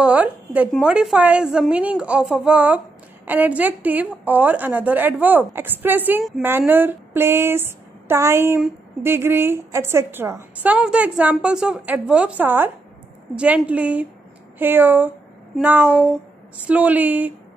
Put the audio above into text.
Word that modifies the meaning of a verb, an adjective or another adverb, expressing manner, place, time, degree, etc. Some of the examples of adverbs are gently, here, now, slowly,